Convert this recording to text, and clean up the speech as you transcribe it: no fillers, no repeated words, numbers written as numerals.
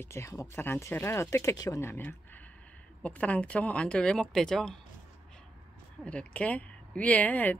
이렇게 목사랑초를 어떻게 키웠냐면, 목사랑초 완전 외목대죠. 이렇게 위에.